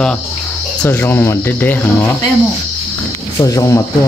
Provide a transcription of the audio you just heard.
Sao rong mà để hả nó sao rong mà tua.